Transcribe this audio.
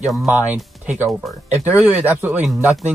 Your mind take over. If there is absolutely nothing